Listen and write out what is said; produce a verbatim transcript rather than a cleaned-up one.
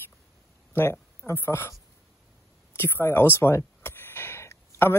Naja, einfach die freie Auswahl. Aber